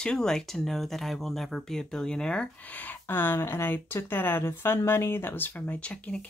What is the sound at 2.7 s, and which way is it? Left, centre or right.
Speech, left.